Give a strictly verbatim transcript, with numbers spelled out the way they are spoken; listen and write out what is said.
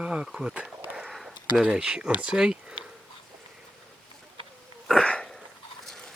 Так от. До речі, оцей.